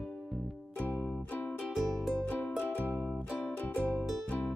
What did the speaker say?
(no speech)